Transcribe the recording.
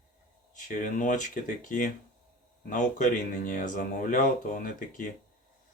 Череночки такі на укорінення я замовляв, то вони такі.